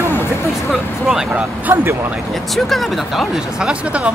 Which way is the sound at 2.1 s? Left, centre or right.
Centre.